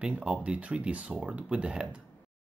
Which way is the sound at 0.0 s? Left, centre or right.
Right.